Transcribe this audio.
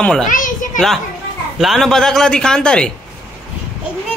मोला। ला, ला ना बदक ला दिखा न रे।